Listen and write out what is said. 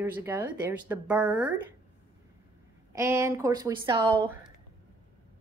Years ago, there's the bird. And of course we saw